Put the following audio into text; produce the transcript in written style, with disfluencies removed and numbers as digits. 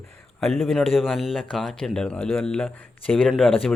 അല്ലു പിന്നെ അവിടെ ചെന്നപ്പോൾ നല്ല കാറ്റുണ്ടായിരുന്നു. അല്ലു നല്ല ചെവി രണ്ടും അടച്ച്.